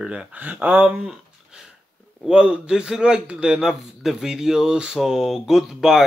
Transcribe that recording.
Well, this is like the end of the video, so goodbye.